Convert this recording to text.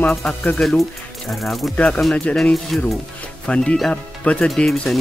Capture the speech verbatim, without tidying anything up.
Akka galu carraa guddaa qabna jedhaniitu jiru. Fandii dhaabbata deebisanii.